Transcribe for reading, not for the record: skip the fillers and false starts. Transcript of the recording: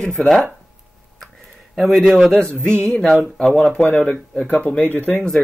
For that. And we deal with this V. Now, I want to point out a couple major things.